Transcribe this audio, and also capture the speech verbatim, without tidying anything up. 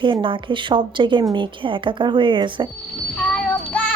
নাকে সব জায়গায় মেখে একাকার হয়ে গেছে।